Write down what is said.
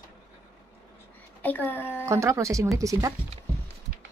Control Processing Unit disingkat?